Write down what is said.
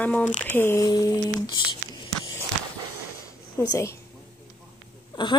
I'm on page, let me see,